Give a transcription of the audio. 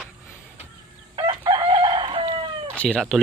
Sira tuloy.